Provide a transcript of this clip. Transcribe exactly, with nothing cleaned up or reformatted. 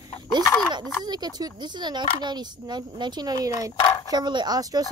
This is a, this is like a two. This is a nineteen ninety, nineteen ninety-nine Chevrolet Astro.